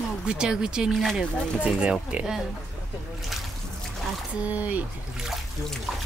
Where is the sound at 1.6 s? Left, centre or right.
Centre.